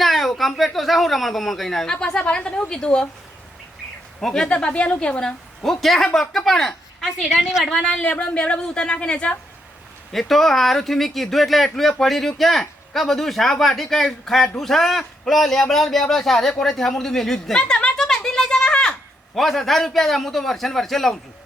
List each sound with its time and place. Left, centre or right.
0.0 s speech: centre
4.2 s a woman's voice: centre
7.9 s a woman's voice: centre
10.1 s speech: centre
17.6 s a sound: centre
19.4 s speech: centre